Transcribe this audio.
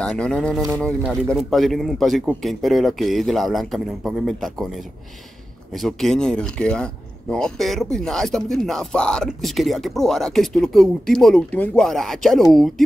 No, no, no, no, no, no, me va a brindar un pase, bríndame un pase cocaine, pero de la que es, de la blanca, a mí no me pongo a inventar con eso. ¿Eso qué, ñero? ¿Eso qué va? No, perro, pues nada, estamos en una farra, pues quería que probara que esto es lo último en Guaracha, lo último.